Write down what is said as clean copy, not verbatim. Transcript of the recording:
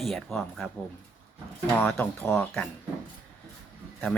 เอียดพร้อมครับผม ห่อต้องท่อกัน